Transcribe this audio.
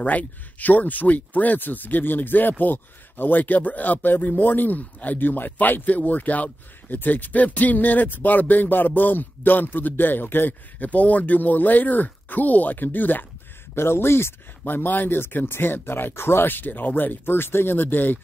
All right, short and sweet. For instance, to give you an example, I wake up every morning, I do my FightFit workout. It takes 15 minutes, bada bing, bada boom, done for the day, okay? If I want to do more later, cool, I can do that. But at least my mind is content that I crushed it already. First thing in the day.